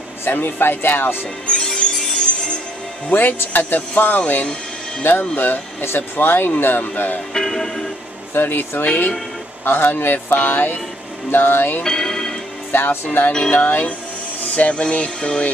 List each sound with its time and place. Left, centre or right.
0.2 s speech: left
1.5 s music: centre
3.1 s speech: left
5.1 s speech: left
5.4 s speech: left
7.3 s music: centre
8.4 s speech: left
8.8 s speech: left
9.7 s speech: left
11.8 s music: centre
12.7 s speech: left
14.4 s music: left